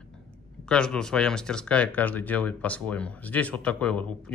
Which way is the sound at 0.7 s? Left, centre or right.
Centre.